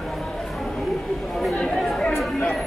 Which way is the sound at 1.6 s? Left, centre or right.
Centre.